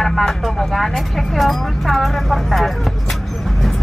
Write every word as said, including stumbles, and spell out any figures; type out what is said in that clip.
Armar toboganes, chequeo cruzado, reportar.